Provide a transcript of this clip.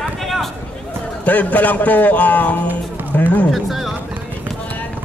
Third pa lang po ang blue.